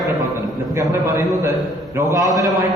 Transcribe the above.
നെപ്പുകാപ്ര പറയുന്നത് രോഗാതുരമായി.